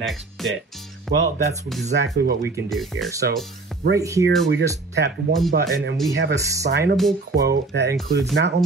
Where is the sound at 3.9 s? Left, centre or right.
Centre.